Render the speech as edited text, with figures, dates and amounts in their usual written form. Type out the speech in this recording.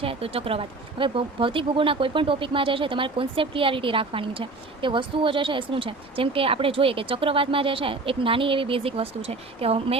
છે તો ચક્રવાત. હવે ભૌતિક ભૂગોળના કોઈ પણ ટોપિકમાં જે છે તમારે કોન્સેપ્ટ ક્લિયરિટી રાખવાની છે કે વસ્તુઓ જે છે એ શું છે. જેમ કે આપણે જોઈએ કે ચક્રવાતમાં જે છે એક નાની એવી બેઝિક વસ્તુ છે કે મેં.